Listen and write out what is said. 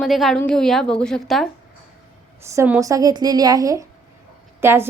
मध्ये काढून घेऊया. बघू शकता, समोसा घेतलेली आहे. त्याच.